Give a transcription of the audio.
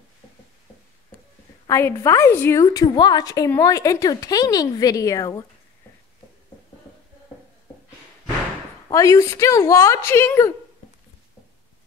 I advise you to watch a more entertaining video. Are you still watching?